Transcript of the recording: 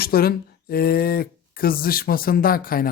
Kuşların kızışmasından kaynaklanıyor.